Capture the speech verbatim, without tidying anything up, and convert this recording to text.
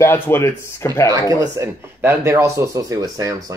That's what it's compatible with. Oculus, and that they're also associated with Samsung.